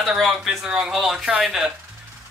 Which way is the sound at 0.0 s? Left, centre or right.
Centre.